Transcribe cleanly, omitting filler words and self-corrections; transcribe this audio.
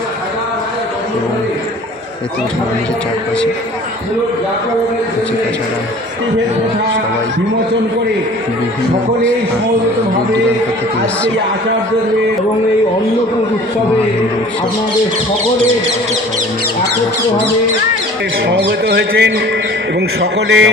এবং দেখতে পাচ্ছেন মন্দিরের চারপাশে কচি কাচারা এবং সবাই বিমোচন করে বিভিন্ন সকলেই সমবেতভাবে দূর দূরান্ত থেকে এসছে। আজকে এই আচার্যদেব এবং এই অন্নকূট উৎসবে আপনাদের সকলে সবাই মিলে একত্রভাবে সমবেত হয়েছেন এবং সকলে।